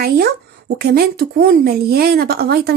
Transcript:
وكمان تكون مليانة بقى فيتامين.